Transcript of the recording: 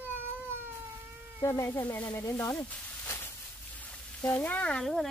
Chờ mẹ này, mẹ đến đón này. Chờ nhá, đứng ở đây.